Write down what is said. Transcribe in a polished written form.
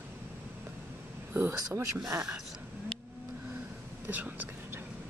Ooh, so much math. This one's good.